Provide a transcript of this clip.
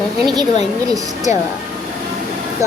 എനിക്കിത് ഭയങ്കര ഇഷ്ടമാണ്.